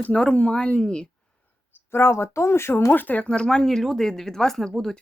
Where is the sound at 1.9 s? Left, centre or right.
Left.